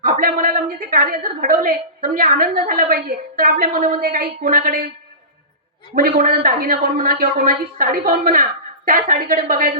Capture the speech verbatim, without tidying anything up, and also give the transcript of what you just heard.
आपल्या मनाला म्हणजे ते कार्य जर घडवले तर म्हणजे आनंद झाला पाहिजे. तर आपल्या मनामध्ये काही कोणाकडे म्हणजे कोणाचा दागिना पाहून म्हणा किंवा कोणाची साडी पाहून म्हणा, त्या साडीकडे बघायचं.